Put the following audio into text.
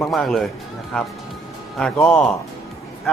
มาก ๆ เลยนะครับ ก็